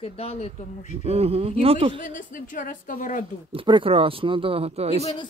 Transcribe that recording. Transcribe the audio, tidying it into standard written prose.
Кидали, тому що. Угу. Ну, тут І ми ж винесли вчора сковороду. Прекрасно, да. І винесли.